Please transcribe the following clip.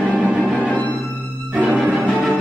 (no speech)